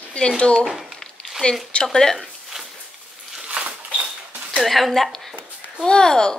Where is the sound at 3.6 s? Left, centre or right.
Centre.